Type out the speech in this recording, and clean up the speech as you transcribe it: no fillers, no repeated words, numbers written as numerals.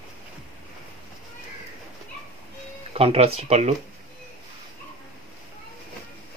Contrast பல்லு.